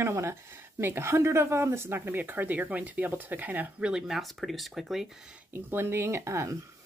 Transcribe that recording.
Going to want to make 100 of them. This is not going to be a card that you're going to be able to kind of really mass produce quickly. Ink blending.